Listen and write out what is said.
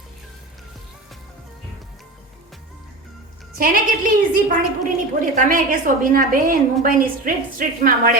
છે ને કેટલી ઈઝી પાણીપુરીની પૂરી? તમે કહેશો, બીના બેન, મુંબઈની સ્ટ્રીટ સ્ટ્રીટમાં મળે.